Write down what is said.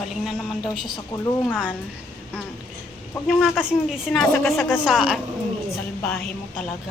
Galing na naman daw siya sa kulungan. Huwag niyo nga kasing sinasagasaan. Salbahe mo talaga.